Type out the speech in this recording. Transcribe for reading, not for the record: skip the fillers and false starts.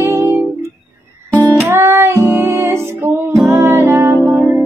Nais kong malaman.